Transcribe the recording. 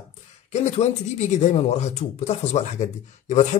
كلمة went دي بيجي دايما وراها to، بتحفظ بقى الحاجات دي. يبقى تحب.